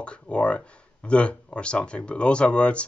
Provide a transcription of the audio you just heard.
or the or something. Those are words.